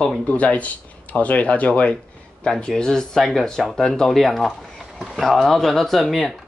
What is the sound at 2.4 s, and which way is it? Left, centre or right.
Speech, centre.